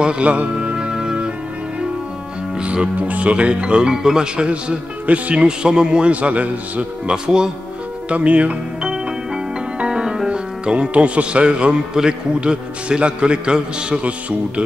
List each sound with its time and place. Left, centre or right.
0.0 s music: right
2.6 s music: right
3.0 s speech: right
3.9 s a man's voice: centre; by 6.9 s right
7.1 s speech: centre
8.1 s speech: right
8.8 s music: centre
9.8 s speech: centre